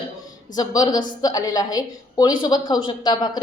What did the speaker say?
जबरदस्त आलेला आहे. पोळीसोबत खाऊ शकता, भाकरी.